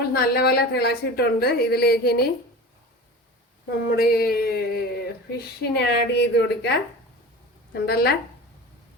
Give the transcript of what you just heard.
നല്ലപോലെ തിളച്ചിട്ടുണ്ട്. ഇതിലേക്ക് ഇനി നമ്മുടെ ഫിഷിനെ ആഡ് ചെയ്ത് കൊടുക്കാം. ഉണ്ടല്ലേ?